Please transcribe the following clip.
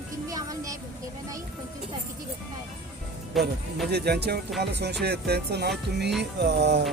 आणखीन बी आम्हाला न्याय भेटलेला नाही. 25 तारखेची घटना आहे. बरं, म्हणजे ज्यांच्यावर तुम्हाला संशय आहे त्यांचं नाव तुम्ही